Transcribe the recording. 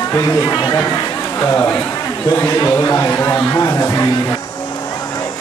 คลินิกนะครับก็ช่วงนี้เหลือเวลาประมาณ5 นาที